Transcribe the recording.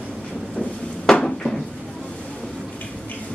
(no speech)